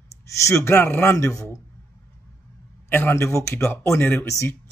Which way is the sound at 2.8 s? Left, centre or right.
Left.